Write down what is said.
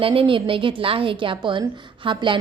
निर्णय घेतला आहे की आपण हा प्लॅन.